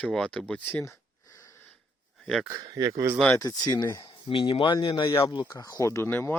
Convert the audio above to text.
Бо цін, як ви знаєте, ціни мінімальні на яблука, ходу немає.